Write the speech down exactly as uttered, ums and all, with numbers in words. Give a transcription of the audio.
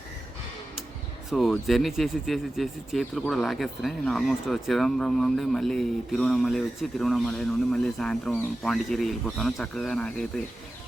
So journey చేసి చేసి చేసి చేతులు కూడా లాగేస్తున్నాయి. నేను ఆల్మోస్ట్ చిదంబరం నుండి మళ్ళీ తిరువణ్ణామలై వచ్చి, తిరువణ్ణామలై నుండి మళ్ళీ సాయంత్రం పాండిచేరి వెళ్ళిపోతాను. చక్కగా నాకైతే.